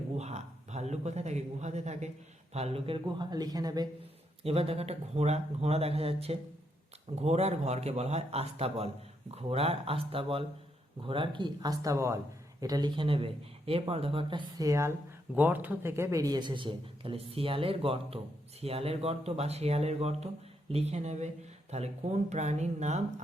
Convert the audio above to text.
গুহা। ভাল্লুক কোথায় থাকে? গুহাতে থাকে। ভাল্লুকের গুহা লিখে নেবে। এবার দেখো একটা ঘোড়া, ঘোড়া দেখা যাচ্ছে। ঘোড়ার ঘরকে বলা হয় আস্তাবল। ঘোড়ার আস্তাবল, ঘোড়ার কি আস্তাবল, এটা লিখে নেবে। এরপর দেখো একটা শেয়াল গর্ত থেকে বেরিয়ে এসেছে, তাহলে শিয়ালের গর্ত, শিয়ালের গর্ত বা শেয়ালের গর্ত লিখে নেবে। তাহলে কোন প্রাণীর নাম?